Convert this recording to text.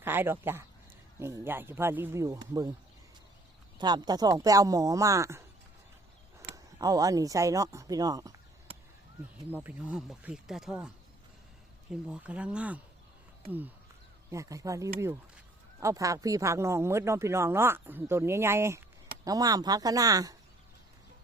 ขายดอกจ้ะ นี่ยายจะพารีวิวเบิ่ง ถามตาทองไปเอาหมอมา เอาอันนี้ใส่เนาะพี่น้อง นี่เห็นบ่พี่น้อง บักพริกตาทอง เห็นบ่ กำลังงาม ยายก็จะพารีวิว เอาผักพี่ผักน้องหมดเนาะพี่น้องเนาะ ต้นใหญ่ๆ งามๆ ผักคะน้า